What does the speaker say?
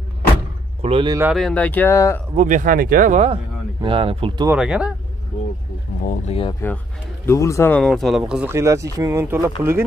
Qulayliklari endi aka, bu mexanika va mexanik. Mexanik pulti bor ekan a? Bor pul. Bo'ldi, gap yo'q. Dubl salon o'rtoqlar, bu qiziqinglarchi 2014 lar puliga.